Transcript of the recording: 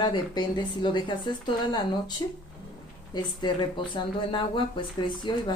Depende, si lo dejaste toda la noche reposando en agua, pues creció y va.